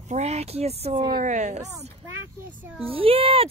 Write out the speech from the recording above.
Brachiosaurus. Brachiosaurus. Yeah,